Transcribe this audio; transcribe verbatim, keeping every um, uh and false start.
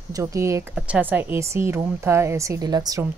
जो कि एक अच्छा सा एसी रूम था, AC deluxe room.